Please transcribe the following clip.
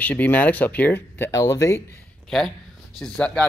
Should be Maddox up here to elevate, okay? She's got